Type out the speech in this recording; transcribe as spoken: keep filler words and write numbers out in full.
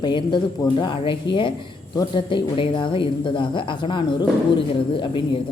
பெயர்ந்தது போன்ற அழகிய தோற்றத்தை உடையதாக இருந்ததாக அகநானூறு கூறுகிறது அப்படின்னு எழுதலாம்.